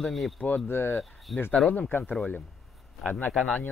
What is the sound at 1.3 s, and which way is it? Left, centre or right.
Speech, centre.